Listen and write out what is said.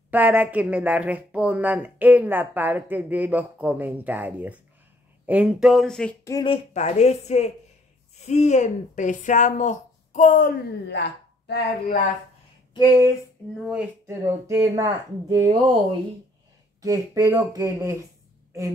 Para que me la respondan en la parte de los comentarios. Entonces, ¿qué les parece si empezamos con las perlas, que es nuestro tema de hoy, que espero que les